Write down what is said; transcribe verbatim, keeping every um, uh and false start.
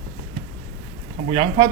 자, 뭐 양파.